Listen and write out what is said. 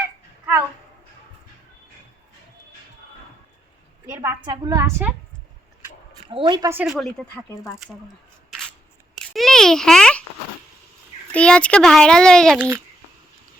খাও। এর বাচ্চাগুলো আসে ওই পাশের গলিতে থাকে এর বাচ্চাগুলো। হ্যাঁ, তুই আজকে ভাইরাল হয়ে যাবি।